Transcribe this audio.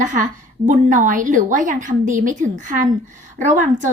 นะคะ บุญน้อยหรือว่ายังทำดีไม่ถึงขั้น ระวังเจอ